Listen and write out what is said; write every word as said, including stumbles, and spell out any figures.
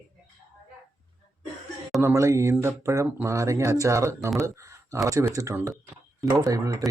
നമ്മൾ ഈന്തപ്പഴം നാരങ്ങ അച്ചാർ നമ്മൾ അടച്ച് വെച്ചിട്ടുണ്ട്. ലോ ഫ്ലെയിമിലിട്ട്.